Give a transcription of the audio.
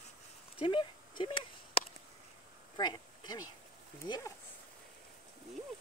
Come here. Come here. Fran, come here. Yes. Yes.